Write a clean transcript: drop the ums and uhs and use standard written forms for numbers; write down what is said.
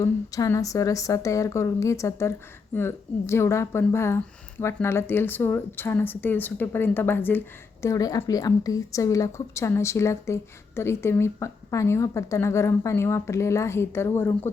छान असं रस्सा तयार करून घ्यायचा. तर जेवढा आपण वाटणाला तेल छान असं तेल सुटेपर्यंत भाजेल तेवढे आपली आमटी चवीला खूप छान अशी लागते. तर इथे मी पाणी वापरताना गरम पाणी वापरलेलं आहे. तर वरून.